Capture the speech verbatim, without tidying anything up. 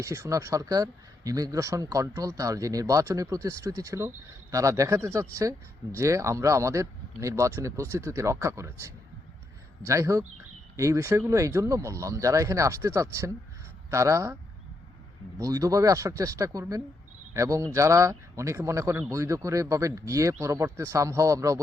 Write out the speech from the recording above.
ঋষি Sunak সরকার immigration control তার যে নির্বাচনী প্রতিশ্রুতি ছিল, তারা দেখাতে চাচ্ছে যে আমরা আমাদের নির্বাচনী প্রতিশ্রুতি রক্ষা করেছি। যাই হোক, এই বিষয়গুলো এই জন্য বললাম, যারা এখানে আসতে চাচ্ছেন তারা বৈধভাবে আসার চেষ্টা করবেন এবং যারা অনেকে মনে করেন বৈধ করে ভাবে গিয়ে পরবর্তী সামহাও আমরা।